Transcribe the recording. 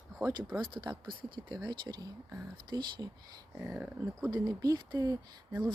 Хочу просто так посидіти ввечері в тиші, нікуди не бігти, не.